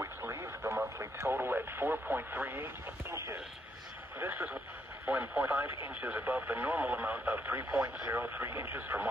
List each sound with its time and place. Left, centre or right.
0.0 s radio: right
0.9 s speech: right
4.2 s speech: right
5.0 s speech: right
5.9 s speech: right